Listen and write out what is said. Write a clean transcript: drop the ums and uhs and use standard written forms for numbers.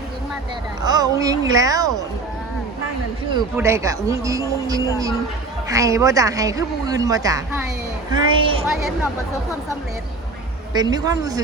ยิงมาแต่ใด เอออุ้งอิงอีกแล้วนั่นคือผู้ใดกะอุ้งอิงอุ้งอิงอุ้งอิงให้บ่จ้ะให้คือผู้อื่นบ่จ้ะ ให้ ให้ ว่าเห็นน้องประสบความสำเร็จ เป็นมีความรู้สึก